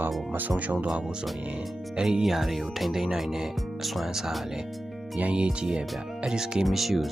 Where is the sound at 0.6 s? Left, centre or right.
Right.